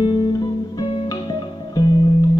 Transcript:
(no speech)